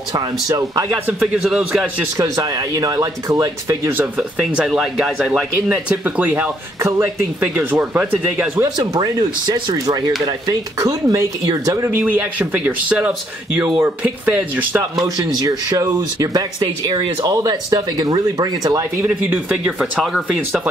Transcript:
Time. So I got some figures of those guys just because I like to collect figures of things I like, guys I like. Isn't that typically how collecting figures work? But today, guys, we have some brand new accessories right here that I think could make your WWE action figure setups, your pic feds, your stop motions, your shows, your backstage areas, all that stuff. It can really bring it to life, even if you do figure photography and stuff.